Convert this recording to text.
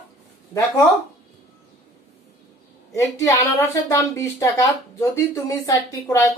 দেখো, একটি আনারসের দাম 20 টাকা, যদি তুমি 4টি ক্রয়।